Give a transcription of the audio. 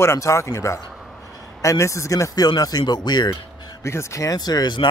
What I'm talking about. And this is going to feel nothing but weird because cancer is not.